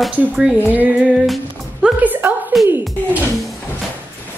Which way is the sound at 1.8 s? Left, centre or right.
Right.